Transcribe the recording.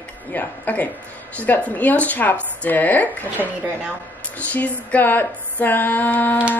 Yeah, okay. She's got some EOS chapstick. Which I need right now. She's got some.